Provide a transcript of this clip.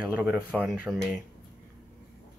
A little bit of fun from me.